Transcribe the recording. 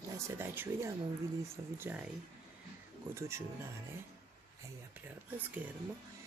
Adesso dai, ci vediamo un video di Favij col tuo cellulare. Lei aprirà lo schermo.